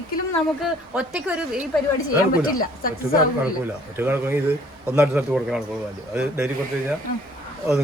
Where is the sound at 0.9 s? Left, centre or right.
Centre.